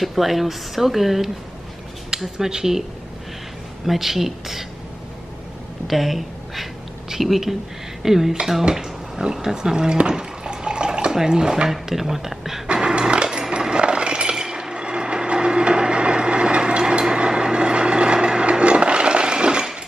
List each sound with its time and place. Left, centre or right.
0.0 s speech: centre
3.8 s speech: centre
5.9 s a sound: centre
8.0 s speech: centre
12.7 s dog: centre
13.5 s a sound: right
17.1 s wood: right